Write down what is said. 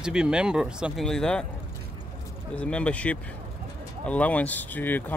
To be a member or something like that. There's a membership allowance to come.